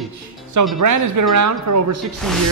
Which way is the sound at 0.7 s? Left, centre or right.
Right.